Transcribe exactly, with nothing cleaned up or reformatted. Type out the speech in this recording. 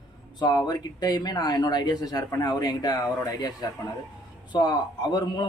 So அவர்கிட்டயுமே நான் என்னோடய ஐடியாஸை share பண்ணேன். அவர் என்கிட்ட அவரோட ஐடியாஸை ஷேர் பண்ணார். ஸோ அவர் மூலம்.